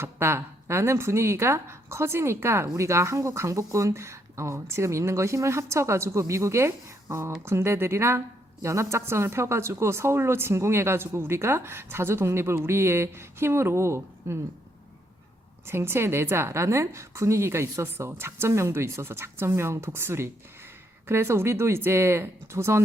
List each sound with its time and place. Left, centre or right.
0.0 s speech: right
15.6 s speech: right